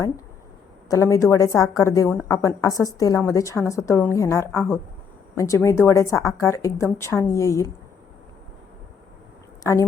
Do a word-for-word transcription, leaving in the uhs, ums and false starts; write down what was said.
त्याला मेदूवड्याचा आकार देऊन आपण असंच तेलामध्ये छान असं तळून घेणार आहोत, म्हणजे मेदूवड्याचा आकार एकदम छान येईल. आणि.